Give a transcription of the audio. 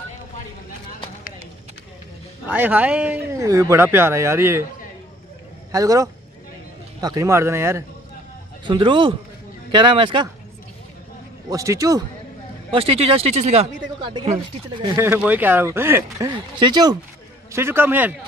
हाय हाय, ये बड़ा प्यारा है यार ये। हेलो करो, टक्कर नहीं मार देना यार। सुंदरू, क्या नाम है इसका? वो स्टिचू, वो स्टिचू, जा स्टिचेस लगा। अभी देखो काटेगी ना, स्टिच लगा। वही कह रहा हूँ। स्टिचू, स्टिचू come here.